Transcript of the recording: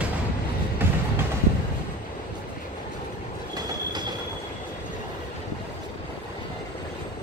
(no speech)